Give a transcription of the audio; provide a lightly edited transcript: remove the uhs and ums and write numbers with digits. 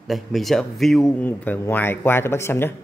Đây, mình sẽ view về ngoài qua cho bác xem nhé.